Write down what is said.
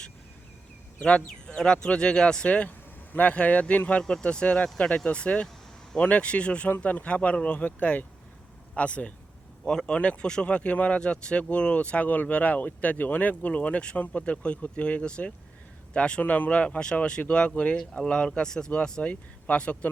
রাত্র জেগে আছে, না খাইয়া দিন পার করতেছে, রাত কাটাইতেছে। অনেক শিশু সন্তান খাবারের অপেক্ষায় আছে। অনেক পশু পাখি মারা যাচ্ছে, গরু, ছাগল, ভেড়া ইত্যাদি অনেকগুলো, অনেক সম্পদের ক্ষয়ক্ষতি হয়ে গেছে। তা আসুন আমরা পাশাপাশি দোয়া করি, আল্লাহর কাছে দোয়া চাই, পাঁচ ওয়াক্ত।